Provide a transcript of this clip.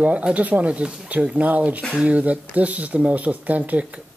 I just wanted to acknowledge to you that this is the most authentic